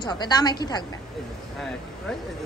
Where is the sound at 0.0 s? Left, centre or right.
Centre.